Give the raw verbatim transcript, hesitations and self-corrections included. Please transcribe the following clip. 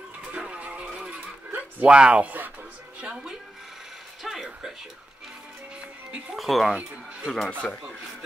Let's see some Wow. examples, shall we? Tire pressure. Before you can Hold on. Hold even think about on a sec. voting.